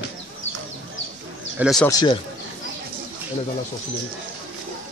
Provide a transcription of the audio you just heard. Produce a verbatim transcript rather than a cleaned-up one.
Elle est sorcière. Elle est dans la sorcellerie.